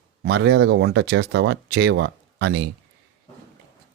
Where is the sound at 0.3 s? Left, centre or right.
Right.